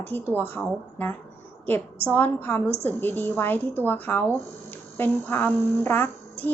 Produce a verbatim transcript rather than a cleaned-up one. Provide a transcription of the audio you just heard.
ที่ตัวเขานะ เก็บซ่อนความรู้สึกดีๆไว้ที่ตัวเขา เป็นความรักที่